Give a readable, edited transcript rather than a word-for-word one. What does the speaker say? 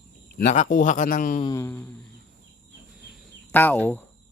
Nakakuha ka ng tao.